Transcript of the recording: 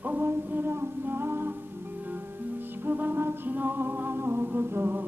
覚えてるあんた、宿場町のあのこと。